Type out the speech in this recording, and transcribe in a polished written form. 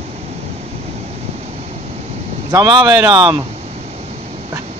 Zamávej nám.